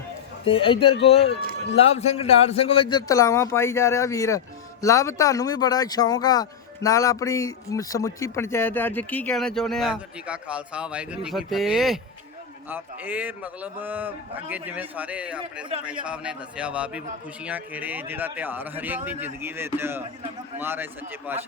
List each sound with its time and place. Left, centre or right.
0.4 s a man's voice: left; by 21.4 s centre